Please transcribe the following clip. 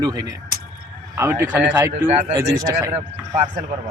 খাই না, আমি একটু খালি খাই, একটু এই জিনিসটা খাই। পার্সেল করবা।